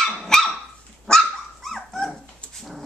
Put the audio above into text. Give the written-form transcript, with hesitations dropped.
(no speech)